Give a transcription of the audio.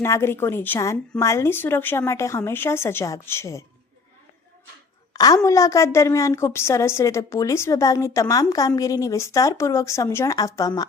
નાગરિકોની જાન માલની સુરક્ષા માટે હંમેશા સજાગ છે. આ મુલાકાત દરમિયાન ખૂબ સરસ રીતે પોલીસ વિભાગની તમામ કામગીરીની વિસ્તારપૂર્વક સમજણ આપવામાં.